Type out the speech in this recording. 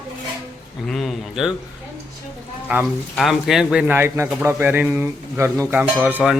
જોયું? આમ આમ કે ભાઈ, નાઇટના કપડાં પહેરીને ઘરનું કામ સવાર સવાર.